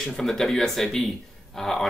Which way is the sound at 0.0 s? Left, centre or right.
Centre.